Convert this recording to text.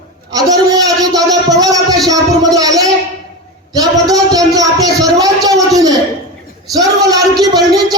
आदरणीय अजितदादा पवार आपल्या शहापूरमध्ये आले, त्याबद्दल त्यांचं आपल्या सर्वांच्या वतीने, सर्व लाडकी बहिणींच्या.